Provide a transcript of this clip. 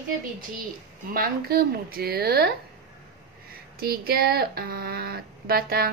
3 biji mangga muda, 3 batang.